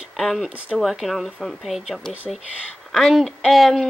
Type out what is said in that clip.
Still working on the front page, obviously. And